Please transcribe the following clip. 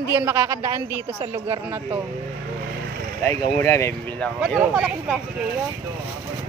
Hindi yan makakadaan dito sa lugar na to. Ay, ikaw muna, may bibili lang ako. Ba't walang malaking plastic, kuya?